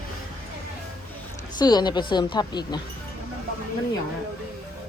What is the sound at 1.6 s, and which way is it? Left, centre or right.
Speech, centre.